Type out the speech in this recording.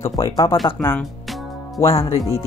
Ito po ay papatak ng 180.